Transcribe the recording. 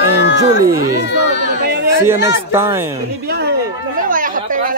And Julie. See you next time. No me vayas a pegar.